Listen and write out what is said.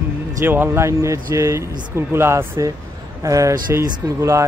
যে অনলাইনের যে স্কুলগুলো আছে সেই স্কুলগুলা।